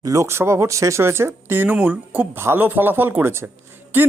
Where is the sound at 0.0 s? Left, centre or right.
Right.